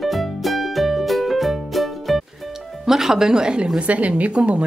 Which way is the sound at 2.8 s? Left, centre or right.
Centre.